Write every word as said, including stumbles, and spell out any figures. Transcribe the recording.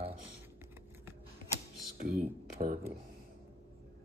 Scoop purple.